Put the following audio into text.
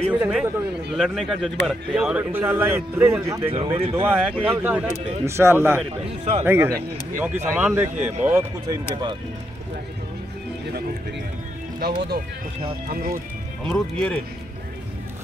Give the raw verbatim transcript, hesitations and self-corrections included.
उसमें लड़ने का जज्बा रखते हैं और इंशाअल्लाह ये जरूर जीतेंगे। मेरी दुआ है कि ये जरूर जीते इंशाअल्लाह। Thank you sir. क्योंकि सामान देखिए बहुत कुछ है इनके पास। वो दो अमरूद, अमरूद ये रे।